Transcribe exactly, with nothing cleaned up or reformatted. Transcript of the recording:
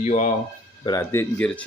You all, but I didn't get a chance.